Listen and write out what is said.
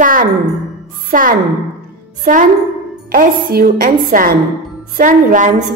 Sun, sun, sun, S-U-N, sun. Sun rhymes.